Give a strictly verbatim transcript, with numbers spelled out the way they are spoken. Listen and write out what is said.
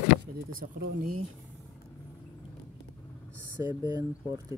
So dito sa Crony, seven forty.